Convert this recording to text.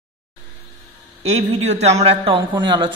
এই ভিডিওতে আমরা একটা অঙ্ক নিয়ে আলোচনা।